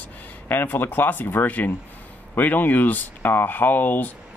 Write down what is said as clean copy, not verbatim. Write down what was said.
And for the classic version, we don't use hollow.